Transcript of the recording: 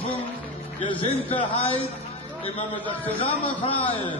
געזונטערהייט און מען וועט זיך צוזאמען פרייען.